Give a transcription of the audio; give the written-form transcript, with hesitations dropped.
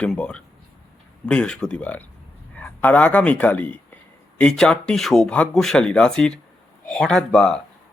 September বৃহস্পতিবার। আর আগামীকালই এই চারটি সৌভাগ্যশালী রাশির হঠাৎ বা